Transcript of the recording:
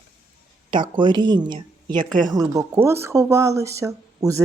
Та коріння, яке глибоко сховалося у